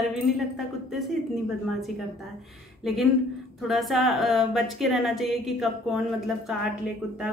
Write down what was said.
भी नहीं लगता कुत्ते से, इतनी बदमाशी करता है। लेकिन थोड़ा सा बच के रहना चाहिए कि कब कौन मतलब काट ले कुत्ता।